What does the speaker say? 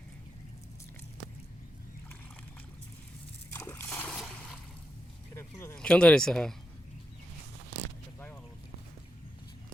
সুন্দর হয়েছে, হ্যাঁ।